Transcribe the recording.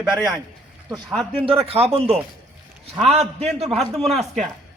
বেড়ে আইন। তো 7 দিন ধরে খাওয়া বন্ধ, 7 দিন তোর ভাত দেবো না আজকে।